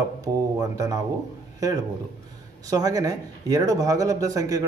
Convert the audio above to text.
ತಪ್ಪು ಅಂತ ನಾವು ಹೇಳ್ಬೋದು. ಸೊ ಹಾಗೆಯೇ ಎರಡು ಭಾಗಲಬ್ಧ ಸಂಖ್ಯೆಗಳ.